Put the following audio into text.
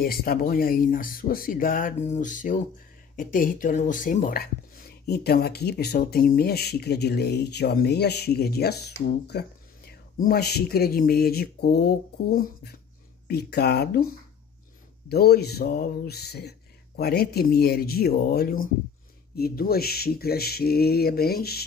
Está bom aí na sua cidade, no seu território onde você mora. Então, aqui, pessoal, tem meia xícara de leite, ó, meia xícara de açúcar, uma xícara de meia de coco picado, 2 ovos, 40 ml de óleo e 2 xícaras cheias, bem